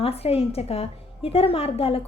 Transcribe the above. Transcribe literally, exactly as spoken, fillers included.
ఆశ్రయించక ఇతర మార్గాలకు.